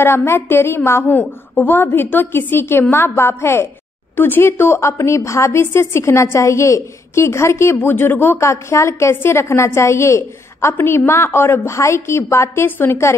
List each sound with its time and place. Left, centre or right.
0.0 s a woman's voice: left
7.8 s a woman's voice: left
12.6 s a woman's voice: left